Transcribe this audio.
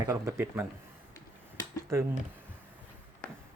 ก็ลงไปปิดมัน ตึม